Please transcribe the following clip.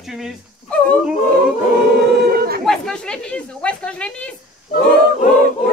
Tu mises? Où est-ce que je l'ai mise? Où est-ce que je l'ai mise?